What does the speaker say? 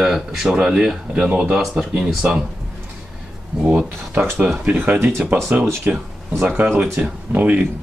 Chevrolet, Renault Duster и Nissan. Вот. Так что переходите по ссылочке, заказывайте. Ну и